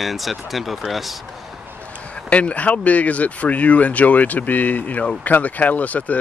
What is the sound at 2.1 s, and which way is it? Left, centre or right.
Speech, left.